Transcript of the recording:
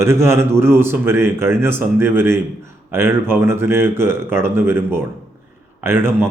ഒരു കാലം ഒരു ദിവസം വരെയും കഴിഞ്ഞ സന്ധ്യ വരെയും അയാൾ ഭവനത്തിലേക്ക് കടന്നു വരുമ്പോൾ അയാളുടെ